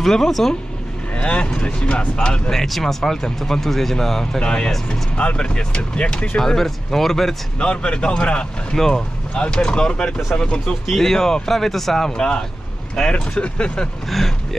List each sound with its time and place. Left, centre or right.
0.0 s speech: centre
1.1 s speech: left
2.5 s speech: centre
4.4 s speech: left
6.4 s speech: centre
7.5 s speech: left
10.6 s speech: centre
12.1 s speech: left
13.0 s speech: centre
13.4 s speech: left
14.0 s speech: centre